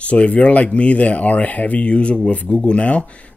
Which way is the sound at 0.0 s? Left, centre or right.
Left.